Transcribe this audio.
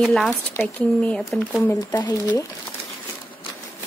ये last packing में अपन को मिलता है ये।